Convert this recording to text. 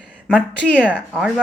மற்றைய ஆழ்வார்.